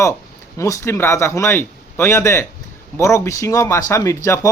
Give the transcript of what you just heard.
Muslim raja hunai tongya de, borok bisingo masa Mir Jafar.